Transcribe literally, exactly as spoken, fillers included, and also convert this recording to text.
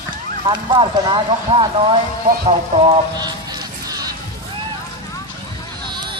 อันวาสนาของข้าน้อยเพราะเข่ากรอบ